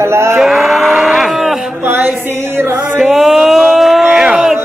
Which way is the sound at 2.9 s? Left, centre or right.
Centre.